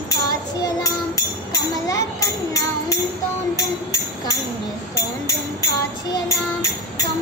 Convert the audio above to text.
காட்சியெல்லாம் கமல கண்ணா உன் தோன்றும் கண்ணில் தோன்றும் காட்சியெல்லாம்.